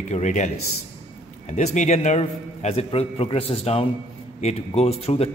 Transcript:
Brachioradialis. And this median nerve, as it progresses down, it goes through the